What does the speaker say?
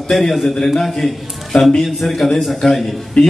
Arterias de drenaje también cerca de esa calle. Y